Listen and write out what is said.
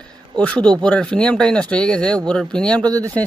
ও শুধু উপরের প্রিমিয়ামটাই নষ্ট হয়ে গেছে। উপরের প্রিমিয়ামটা যদি চেঞ্জ